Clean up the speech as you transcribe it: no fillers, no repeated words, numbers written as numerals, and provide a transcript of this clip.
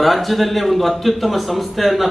ರಾಜ್ಯದಲ್ಲಿ ಒಂದು ಅತ್ಯುತ್ತಮ ಸಂಸ್ಥೆಯನ್ನ.